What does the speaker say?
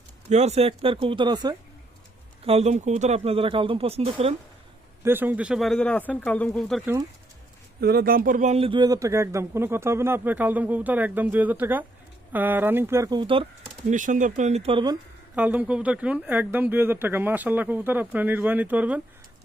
Viewers, এক pair কবুতর আছে, কালদম কবুতর। আপনারা যারা কালদম পছন্দ করেন, দেশ এবং দেশের বাইরে যারা আছেন, কালদম কবুতর কিনুন। এদের দাম পড়বে অনলি 2000 টাকা একদম, কোনো কথা হবে না। আপনার কালদম কবুতর একদম 2000 টাকা। রানিং পেয়ার কবুতর নিঃসন্দেহে আপনারা নিতে পারবেন। কালদম কবুতর কিনুন, একদম 2000 টাকা। মাশাল্লাহ কবুতর আপনারা নির্ভয় নিতে পারবেন।